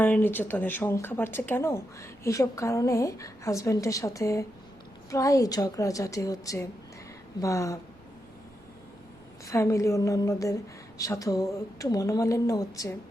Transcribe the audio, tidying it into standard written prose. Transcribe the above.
নারী নির্যাতনের সংখ্যা বাড়ছে কেন? এইসব কারণে হাজব্যান্ডের সাথে প্রায়ই ঝগড়াঝাটি হচ্ছে বা ফ্যামিলি অন্যান্যদের সাথেও একটু মনোমালিন্য হচ্ছে।